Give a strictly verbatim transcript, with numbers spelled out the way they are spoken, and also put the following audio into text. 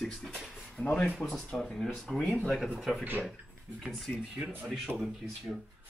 sixty. And now the impulse is starting. There's green like at the traffic light. You can see it here. Adi, show them please here.